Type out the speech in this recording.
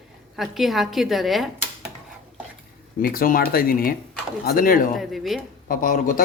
ಅಕ್ಕಿ ಹಾಕಿದ್ದಾರೆ. ಮಿಕ್ಸು ಮಾಡ್ತಾ ಇದ್ದೀನಿ, ಅದನ್ನ ಹೇಳು. ಮಾಡ್ತಾ ಇದೀವಿ. ಪಾಪ ಅವ್ರಿಗೆ.